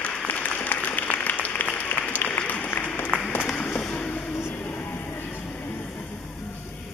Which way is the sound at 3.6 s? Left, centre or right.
Left.